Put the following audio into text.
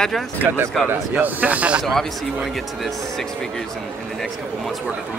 Address? Cut that part out. Yep. Yeah, so obviously you want to get to this six figures in the next couple months working from